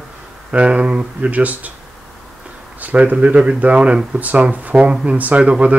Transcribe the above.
and you just slide a little bit down and put some foam inside over